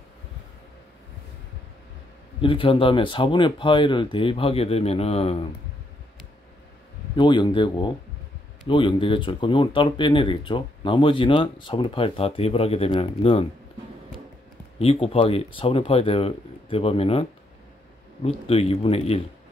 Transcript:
이렇게 한 다음에 4분의 파이를 대입하게 되면은 요 0 되고 요 0 되겠죠. 그럼 요건 따로 빼내야 되겠죠. 나머지는 4분의 파이를 다 대입을 하게 되면은 2 곱하기 4분의 파이 대입하면은 루트 2분의 1.